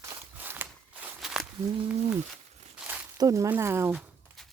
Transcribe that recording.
ต้นมะนาว